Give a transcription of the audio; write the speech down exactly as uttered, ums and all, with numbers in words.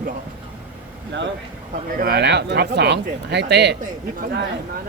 แล้ว ทำไงก็ได้ มาแล้วท็อปสองให้เต้ เตะที่เขา ได้มา